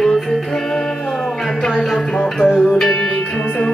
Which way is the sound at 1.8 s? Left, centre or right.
Centre.